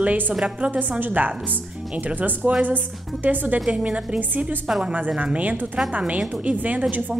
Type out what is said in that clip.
Lei sobre a Proteção de Dados. Entre outras coisas, o texto determina princípios para o armazenamento, tratamento e venda de informações.